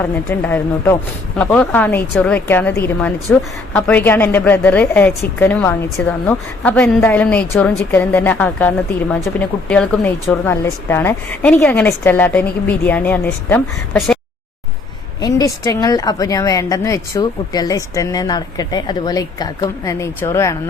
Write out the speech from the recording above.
പറഞ്ഞിട്ടുണ്ടായിരുന്നു കേട്ടോ. അപ്പോൾ ആ നെയ്ച്ചോറ് വെക്കാമെന്ന് തീരുമാനിച്ചു. അപ്പോഴേക്കാണ് എന്റെ ബ്രദർ ചിക്കനും വാങ്ങിച്ചു തന്നു. അപ്പോൾ എന്തായാലും നെയ്ച്ചോറും ചിക്കനും തന്നെ ആക്കാമെന്ന് തീരുമാനിച്ചു. പിന്നെ കുട്ടികൾക്കും നെയ്ച്ചോറ് നല്ല ഇഷ്ടമാണ്. എനിക്കങ്ങനെ ഇഷ്ടമല്ല കേട്ടോ, എനിക്ക് ബിരിയാണിയാണ് ഇഷ്ടം. പക്ഷേ എന്റെ ഇഷ്ടങ്ങൾ അപ്പോൾ ഞാൻ വേണ്ടെന്ന് വെച്ചു. കുട്ടികളുടെ ഇഷ്ടം തന്നെ നടക്കട്ടെ. അതുപോലെ ഇക്കാക്കും നെയ്ച്ചോറ് വേണമെന്ന്.